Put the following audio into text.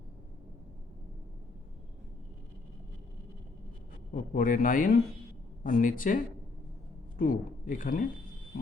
ওপরে 9 আর নিচে 2, এখানে।